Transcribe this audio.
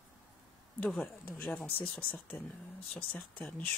Donc voilà, donc j'ai avancé sur certaines choses.